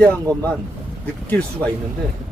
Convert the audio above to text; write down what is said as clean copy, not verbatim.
것만 느낄 수가 있는데.